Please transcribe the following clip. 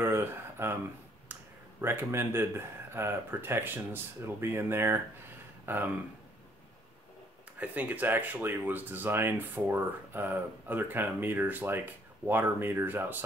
Recommended protections, it'll be in there. I think it's actually was designed for other kind of meters like water meters outside.